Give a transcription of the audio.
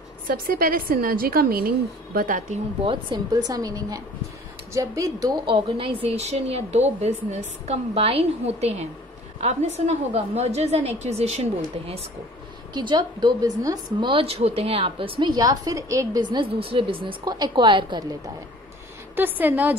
सबसे पहले सिनर्जी का मीनिंग बताती हूँ, बहुत सिंपल सा मीनिंग है। जब भी दो ऑर्गेनाइजेशन या दो बिजनेस कंबाइन होते हैं, आपने सुना होगा mergers and acquisition बोलते हैं इसको, कि जब दो बिजनेस मर्ज होते हैं आपस में या फिर एक बिजनेस दूसरे बिजनेस को एक्वायर कर लेता है। तो सिनर्जी।